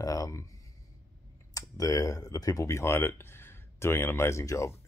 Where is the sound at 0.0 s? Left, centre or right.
Left.